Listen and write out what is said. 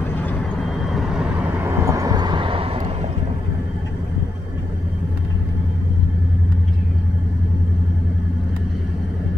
(no speech)